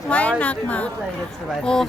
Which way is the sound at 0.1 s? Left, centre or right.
Centre.